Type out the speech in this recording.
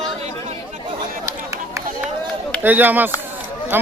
এই যে আমার।